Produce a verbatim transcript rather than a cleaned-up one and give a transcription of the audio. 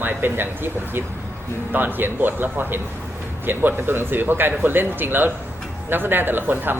มาเป็นอย่างที่ผมคิด ตอนเขียนบทแล้วพอเห็นเขียนบทเป็นตัวหนังสือพอกลายเป็นคนเล่นจริงแล้ว นักแสดงแต่ละคนทำ